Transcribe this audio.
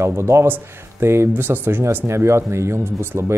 Gal vadovas, tai visos tos žinios neabejotinai jums bus labai.